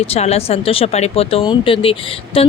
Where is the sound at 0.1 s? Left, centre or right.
Left.